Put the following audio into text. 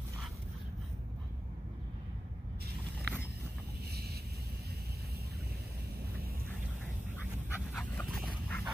(no speech)